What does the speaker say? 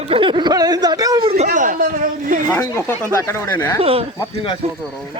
ದಾಟೇ ಹೋಗ್ಬಿಡ್ತದ. ಹಂಗ ಹೋತಂದ ಆ ಕಡೆ ಹೊಡೇನೆ, ಮತ್ತೆ ಹಿಂಗ ಹೋತವ್ರು.